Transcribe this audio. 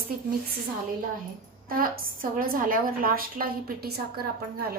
व्यवस्थित मिक्स झालेलं आहे. आता सगळं झाल्यावर लास्टला ही पिठी साखर आपण घालायची.